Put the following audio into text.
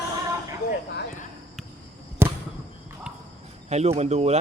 ให้ลูกมันดูแล้ว